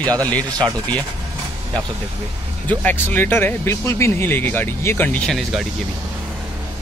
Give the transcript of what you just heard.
ज़्यादा let start होती है, ये आप सब देखोगे। जो एक्सेलेरेटर है बिल्कुल भी नहीं लेगी गाड़ी, ये कंडीशन है इस गाड़ी की अभी।